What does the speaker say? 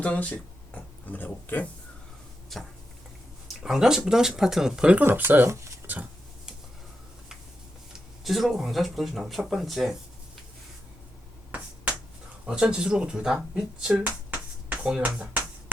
부등식 한번 해볼게. 자, 방정식 부등식 파트는 별건 없어요. 자, 지수로그 방정식 부등식 나오면 첫 번째, 어쩐 지수로그 둘 다 밑을 공유한다.